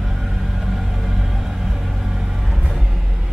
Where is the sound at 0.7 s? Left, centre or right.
Centre.